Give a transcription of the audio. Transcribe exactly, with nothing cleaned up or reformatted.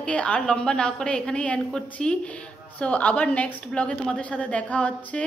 আর লম্বা না করে এখানেই এন্ড করছি। সো আবার নেক্সট ব্লগে তোমাদের সাথে দেখা হচ্ছে।